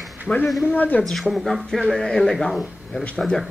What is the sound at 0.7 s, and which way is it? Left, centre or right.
Speech, left.